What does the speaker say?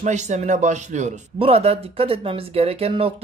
İşlemine başlıyoruz. Burada dikkat etmemiz gereken nokta